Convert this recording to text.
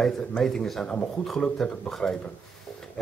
Metingen zijn allemaal goed gelukt, heb ik begrepen.